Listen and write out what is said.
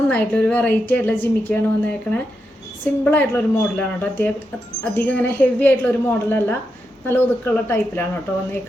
നന്നായിട്ടുള്ളൊരു variety ആയിട്ടുള്ള ജിമിക്കാണ് വന്നേക്കണേ. സിമ്പിളായിട്ടുള്ളൊരു മോഡലാണ് കേട്ടോ. അധികം അങ്ങനെ ഹെവി ആയിട്ടുള്ളൊരു മോഡലല്ല, നല്ല ഒതുക്കുള്ള ടൈപ്പിലാണ് കേട്ടോ വന്നേക്കണേ.